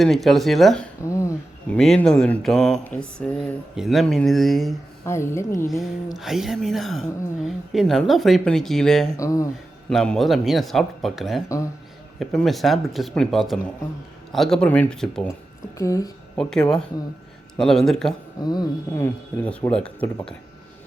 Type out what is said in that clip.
இன்னைக்கு கடைசியில் மீன் வந்து நின்ட்டோம். எஸ். என்ன மீன் இது? அயில மீன். ஐயா மீனா? ஏ, நல்லா ஃப்ரை பண்ணிக்கீங்களே. நான் முதல்ல மீனை சாப்பிட்டு பார்க்குறேன். எப்பவுமே சாம்பிள் டெஸ்ட் பண்ணி பார்த்தணும், அதுக்கப்புறம் மீன் பிடிச்சிட்டு போவோம். ஓகே. ஓகேவா? நல்லா வெந்திருக்கா? இருங்க, சூடாக இருக்கு, தொட்டு பார்க்குறேன்.